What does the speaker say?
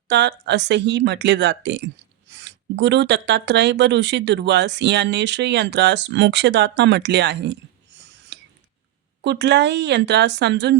असेही म्हटले जाते. गुरु दत्तात्रय व ऋषी दुर्वास यांनी श्रीयंत्रास मोक्षदाता म्हटले आहे. कुठल्याही यंत्रास समजून.